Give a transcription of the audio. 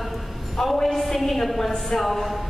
Always thinking of oneself.